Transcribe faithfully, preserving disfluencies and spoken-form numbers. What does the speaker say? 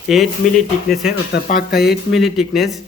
Eight মিলি থিকনেসের, অর্থাৎ পাক্কা eight milli thickness.